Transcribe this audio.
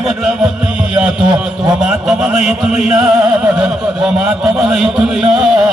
മുതവദ്ദിയാതു വമാ തവലൈതുന്ന അബദൻ വമാ തവലൈതുന്ന.